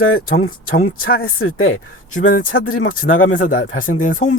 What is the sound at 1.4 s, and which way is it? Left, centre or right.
Speech, left.